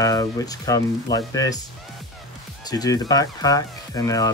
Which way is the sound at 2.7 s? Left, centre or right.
Centre.